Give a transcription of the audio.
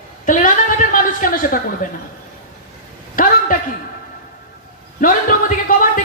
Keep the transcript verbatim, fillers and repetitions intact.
তাহলে রানাঘাটের মানুষ কেন সেটা করবে না? কারণটা কি? নরেন্দ্র মোদীকে কবার।